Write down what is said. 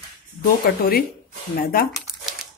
2 कटोरी मैदा।